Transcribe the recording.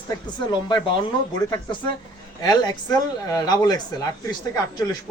থাকতেছে লম্বায় 52, বডি থাকতেছে L XL double XL, 38 থেকে 48।